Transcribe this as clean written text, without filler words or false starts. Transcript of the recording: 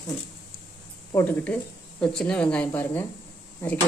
போட்டுக்கிட்டு ஒரு சின்ன வெங்காயம் பாருங்கள் நறுக்கி.